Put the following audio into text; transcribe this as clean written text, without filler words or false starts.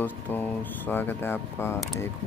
दोस्तों, स्वागत है आपका एक।